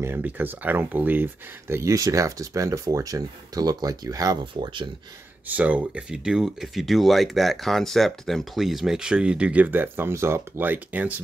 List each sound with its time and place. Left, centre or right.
0.0 s speech: right
5.5 s speech: centre